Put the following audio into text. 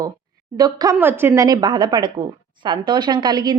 దుఃఖం వచ్చిందని బాధపడకు, సంతోషం కలిగింది.